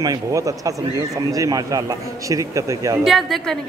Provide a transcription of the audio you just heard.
मैं बहुत अच्छा समझी हूँ, समझी माशाअल्लाह। शिरिक कहते क्या? इंडिया देखता नहीं।